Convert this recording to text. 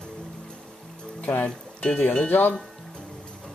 Can I do the other job?